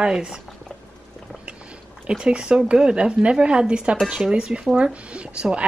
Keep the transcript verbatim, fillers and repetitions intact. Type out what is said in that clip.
Guys, it tastes so good. I've never had these type of chilies before, so I